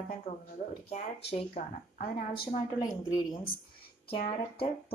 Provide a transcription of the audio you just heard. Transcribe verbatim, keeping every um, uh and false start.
ഉണ്ടാക്കാൻ പോകുന്നത് ഒരു ക്യാരറ്റ് ഷേക്കാണ്. അതിനാവശ്യമായിട്ടുള്ള ഇൻഗ്രീഡിയൻസ്: ക്യാരറ്റ്.